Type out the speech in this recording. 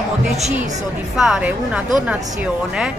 Abbiamo deciso di fare una donazione.